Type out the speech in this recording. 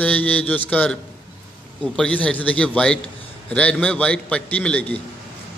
ये जो इसका ऊपर की साइड से देखिए वाइट रेड में वाइट पट्टी मिलेगी।